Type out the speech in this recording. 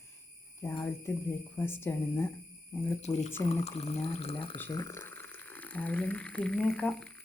രാവിലത്തെ ബ്രേക്ക്ഫാസ്റ്റാണിന്ന്. ഞങ്ങൾ പൊരിച്ചങ്ങനെ തിന്നാറില്ല, പക്ഷേ രാവിലെ തിന്നേക്കാം.